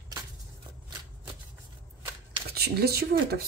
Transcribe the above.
Для чего это все?